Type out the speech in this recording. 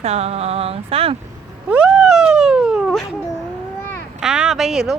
สองสามวู้ อ้าวไปหยิบลูก